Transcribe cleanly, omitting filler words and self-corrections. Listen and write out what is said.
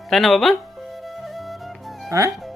তাই না বাবা? হ্যাঁ।